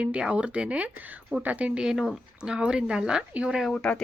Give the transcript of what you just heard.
ತಿಂಡಿ ಅವ್ರದ್ದೇನೆ. ಊಟ ತಿಂಡಿ ಏನು ಅವರಿಂದ ಅಲ್ಲ, ಇವರೇ ಊಟ.